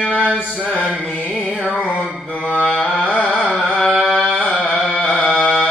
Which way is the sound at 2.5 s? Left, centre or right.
Left.